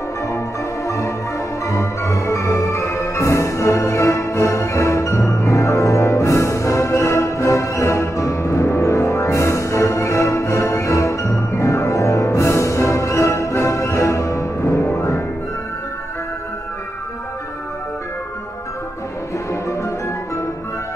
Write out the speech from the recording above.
(no speech)